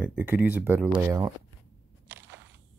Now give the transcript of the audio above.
It could use a better layout.